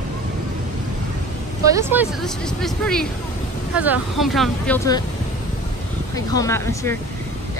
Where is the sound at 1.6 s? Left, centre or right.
Centre.